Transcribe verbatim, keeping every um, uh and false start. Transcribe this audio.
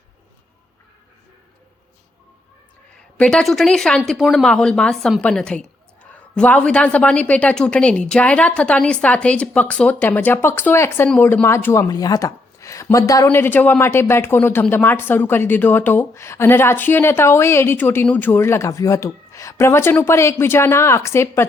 પેટા ચૂંટણી શાંતિપૂર્ણ માહોલમાં સંપન્ન થઈ. વાવ વિધાનસભાની પેટા ચૂંટણીની જાહેરાત થતાની સાથે જ પક્ષો તેમજ અપક્ષો એક્શન મોડમાં જોવા મળ્યા હતા. મતદારોને રીઝવવા માટે બેઠકોનો ધમધમાટ શરૂ કરી દીધો હતો અને રાજકીય નેતાઓએ એડી ચોટીનું જોર લગાવ્યું હતું. પ્રવચન ઉપર એકબીજાના આક્ષેપ.